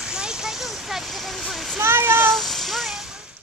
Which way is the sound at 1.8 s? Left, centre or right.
Right.